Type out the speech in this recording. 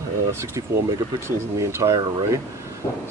64 megapixels in the entire array.